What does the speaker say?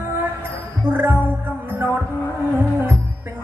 เรากำหนด เป็น